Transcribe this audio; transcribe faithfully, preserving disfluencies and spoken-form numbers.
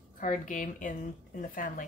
card game in, in the family.